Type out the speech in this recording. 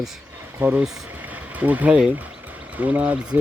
খরচ উঠায় ওনার যে।